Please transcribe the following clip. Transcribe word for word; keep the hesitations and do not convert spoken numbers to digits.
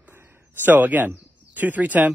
So again, two three ten.